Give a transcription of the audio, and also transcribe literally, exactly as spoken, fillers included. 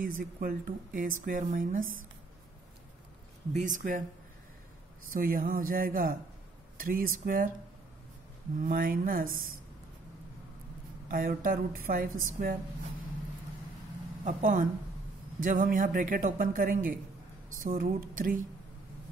Is equal to a square minus b square. So यहाँ हो जाएगा three square minus iota root five square upon, जब हम यहाँ ब्रैकेट ओपन करेंगे, सो रूट थ्री।